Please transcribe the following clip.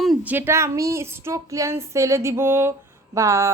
যেটা আমি stock clearance সেলে দিব বা।